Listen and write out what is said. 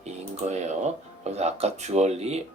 거예요. 그래서 아까 주얼리.